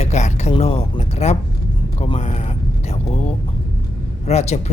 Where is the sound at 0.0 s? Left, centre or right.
Left.